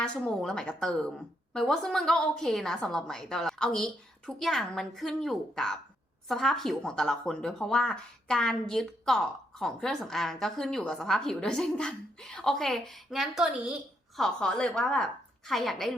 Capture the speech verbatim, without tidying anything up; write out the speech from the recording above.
ชั่วโมงแล้วไหมก็เติมหมายว่าซึ่งมันก็โอเคนะสำหรับไหมแต่เอางี้ทุกอย่างมันขึ้นอยู่กับสภาพผิวของแต่ละคนด้วยเพราะว่าการยึดเกาะของเครื่องสำอางก็ขึ้นอยู่กับสภาพผิวด้วยเช่นกัน โอเค งั้นตัวนี้ขอขอเลยว่าแบบใครอยากได้